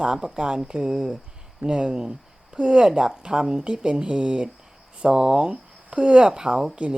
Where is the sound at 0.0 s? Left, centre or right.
Right.